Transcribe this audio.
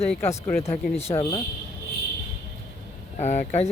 কাজ করে থাকি ইনশাআল্লাহ। কাইজেন।